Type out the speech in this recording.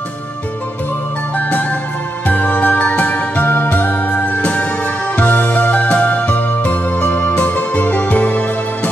(no speech)